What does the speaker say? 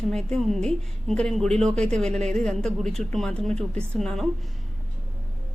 అయితే ఉంది. ఇంకా నేను గుడిలోకి అయితే వెళ్ళలేదు, ఇదంతా గుడి చుట్టూ మాత్రమే చూపిస్తున్నాను.